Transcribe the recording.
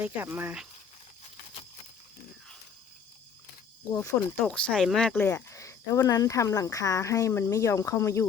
ได้กลับมา กลัวฝนตกใส่มากเลยอะแล้ววันนั้นทำหลังคาให้มันไม่ยอมเข้ามาอยู่